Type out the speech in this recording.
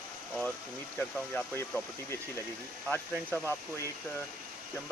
और उम्मीद करता हूँ कि आपको ये प्रॉपर्टी भी अच्छी लगेगी। आज फ्रेंड्स हम आपको एक चंबा।